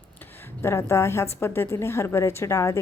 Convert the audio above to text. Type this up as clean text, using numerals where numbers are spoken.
तर आता ह्याच पद्धतीने हरभऱ्याची डाळ.